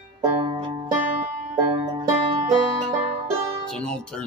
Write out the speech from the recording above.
It's an alternative.